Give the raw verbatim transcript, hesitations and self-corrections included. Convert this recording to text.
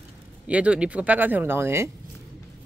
얘도 leaf가 빨간색으로 나오네.